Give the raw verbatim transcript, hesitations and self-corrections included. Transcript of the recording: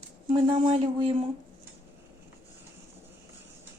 Ми намалюємо.